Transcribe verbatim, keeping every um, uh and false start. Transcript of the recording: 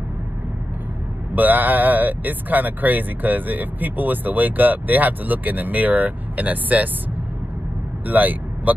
But I, it's kind of crazy because if people was to wake up, they have to look in the mirror and assess, like, what